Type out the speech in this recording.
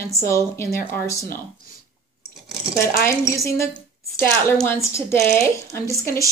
Pencil in their arsenal. But I'm using the Staedtler ones today. I'm just going to